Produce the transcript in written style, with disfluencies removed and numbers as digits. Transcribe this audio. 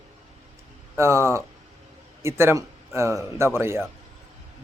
ഇത്തരം എന്താ പറയുക.